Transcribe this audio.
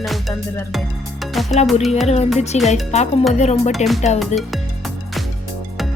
நமக்கு தந்துடுறாரு கைஸ். மசாலா பூரி வேறு வந்துச்சு கைஸ். பார்க்கும்போதே ரொம்ப டெம்ட் ஆகுது.